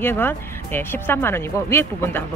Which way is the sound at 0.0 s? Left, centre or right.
Centre.